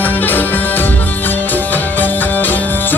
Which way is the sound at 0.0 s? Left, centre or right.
Left.